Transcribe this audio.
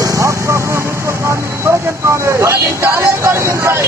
ఆప్కాస్ను municipal కార్మికులు తొలగించాలి.